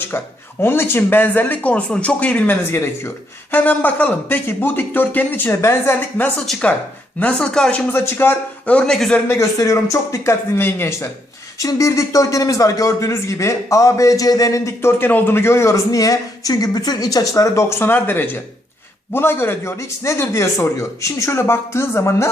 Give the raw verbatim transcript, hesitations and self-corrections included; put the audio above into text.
Çıkar. Onun için benzerlik konusunu çok iyi bilmeniz gerekiyor. Hemen bakalım. Peki bu dikdörtgenin içine benzerlik nasıl çıkar? Nasıl karşımıza çıkar? Örnek üzerinde gösteriyorum. Çok dikkatli dinleyin gençler. Şimdi bir dikdörtgenimiz var gördüğünüz gibi. A B C D'nin dikdörtgen olduğunu görüyoruz. Niye? Çünkü bütün iç açıları doksanar derece. Buna göre diyor x nedir diye soruyor. Şimdi şöyle baktığın zaman ne